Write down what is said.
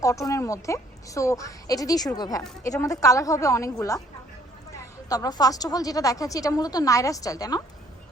কটনের মধ্যে। সো এটা দিয়ে শুরু করবো। হ্যাঁ, এটার মধ্যে কালার হবে অনেকগুলা। তো আমরা first of all যেটা দেখাচ্ছি, এটা মূলত নাইরা স্টাইল, তাই না?